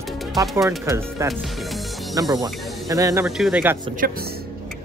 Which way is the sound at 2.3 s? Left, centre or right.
Centre.